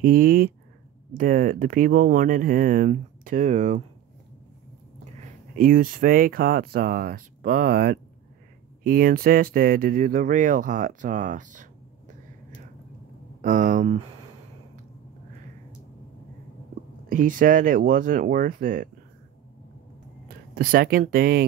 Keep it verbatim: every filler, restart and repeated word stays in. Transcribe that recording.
He, the, the people wanted him to use fake hot sauce, but he insisted to do the real hot sauce. Um, he said it wasn't worth it. The second thing.